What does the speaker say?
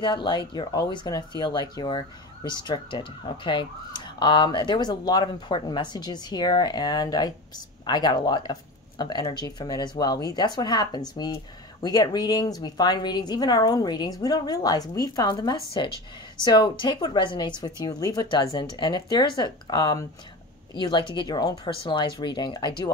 That light, you're always going to feel like you're restricted, okay? There was a lot of important messages here, and I got a lot of energy from it as well. That's what happens. We get readings, we find readings, even our own readings. We don't realize we found the message. So take what resonates with you, leave what doesn't. And if there's a you'd like to get your own personalized reading, I do.